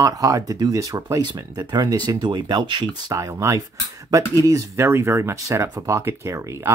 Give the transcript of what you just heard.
Not hard to do this replacement, to turn this into a belt sheath style knife, but it is very, very much set up for pocket carry.